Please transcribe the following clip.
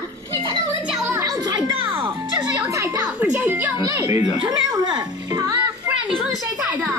你踩到我的脚了！有踩到，就是有踩到，而且很用力。杯子才没有了。好啊，不然你说是谁踩的？